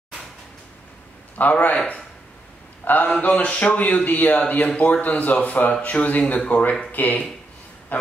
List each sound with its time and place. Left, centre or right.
1.4 s speech: left
2.8 s a man's voice: left